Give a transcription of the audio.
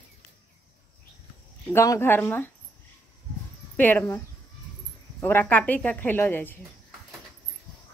गाँव घर में पेड़ में ओकरा काटी के खैलो जाय छै।